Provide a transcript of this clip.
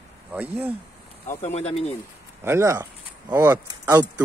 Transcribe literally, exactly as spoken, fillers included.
Olha. Olha o tamanho da menina. Olha lá. Olha a altura.